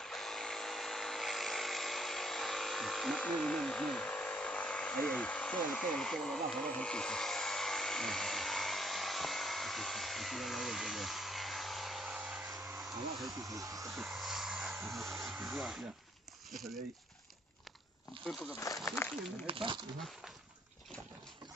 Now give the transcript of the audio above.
Menos, menos, menos. Ahí, ahí. Pégale, pégale, pégale, abajo, abajo el piso. Abajo, abajo. Así está. Así da la vuelta ya. Abajo el piso, el piso. Ajá. Ya, ya. Esa de ahí. Sí, esa. Ajá.